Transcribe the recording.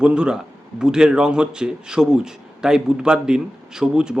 বন্ধুরা, বুধের রং হচ্ছে সবুজ, তাই বুধবার দিন সবুজ।